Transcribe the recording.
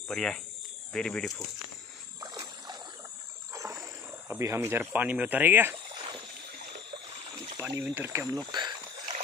बढ़िया है, very beautiful. अभी हम इधर पानी में उतरेंगे, पानी में उतर के हम लोग।